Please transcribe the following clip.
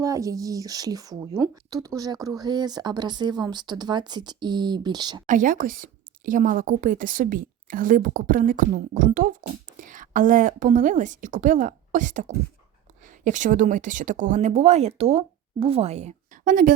Я її шліфую. Тут уже круги з абразивом 120 і більше. А якось я мала купити собі глибоко проникну ґрунтовку, але помилилась і купила ось таку. Якщо ви думаєте, що такого не буває, то буває. Вона.